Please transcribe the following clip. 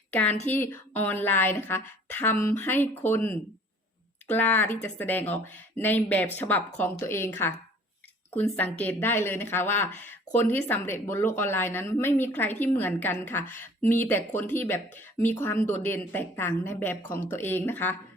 การที่ออนไลน์นะคะทำให้คน กล้าที่จะแสดงออกในแบบฉบับของตัวเองค่ะ คุณสังเกตได้เลยนะคะว่าคนที่สำเร็จบนโลกออนไลน์นั้นไม่มีใครที่เหมือนกันค่ะ มีแต่คนที่แบบมีความโดดเด่นแตกต่างในแบบของตัวเองนะคะ